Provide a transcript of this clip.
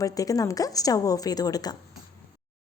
അപ്പോഴത്തേക്ക് നമുക്ക് stove off ചെയ്ത് കൊടുക്കാം.